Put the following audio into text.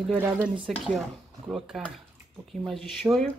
Melhorada nisso aqui, ó. Vou colocar um pouquinho mais de shoyu.